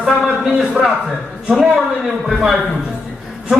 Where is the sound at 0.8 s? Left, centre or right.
Right.